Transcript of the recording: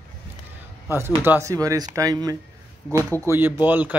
उदासी भरे इस टाइम में गोपू को ये बॉल का।